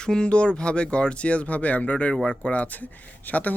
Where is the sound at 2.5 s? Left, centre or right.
Left.